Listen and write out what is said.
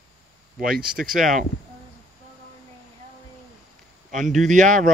White sticks out. Oh, there's a bug on me. Help me. Undo the arrow.